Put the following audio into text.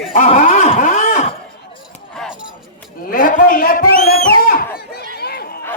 ఆహా, ఆహా. లేపు లేపు లేపు.